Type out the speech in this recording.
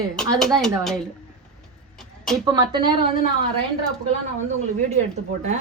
அதுதான் இந்த வளையல். இப்போ மற்ற நேரம் வந்து நான் ரெயின் ட்ராப்புக்கெல்லாம் நான் வந்து உங்களுக்கு வீடியோ எடுத்து போட்டேன்.